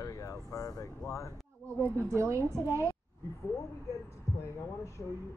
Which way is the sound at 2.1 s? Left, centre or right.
Right.